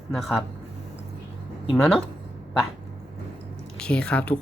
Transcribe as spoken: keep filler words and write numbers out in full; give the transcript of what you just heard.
นะครับ อิ่มแล้วเนาะไป โอเคครับทุก